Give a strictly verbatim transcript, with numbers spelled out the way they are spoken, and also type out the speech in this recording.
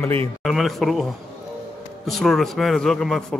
ملايين. الملك فاروق اهو، السرور العثماني زواج الملك فاروق.